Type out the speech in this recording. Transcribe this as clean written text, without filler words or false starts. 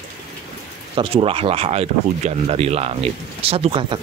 Tercurahlah air hujan dari langit. Satu kata.